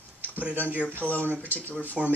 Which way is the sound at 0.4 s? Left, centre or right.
Right.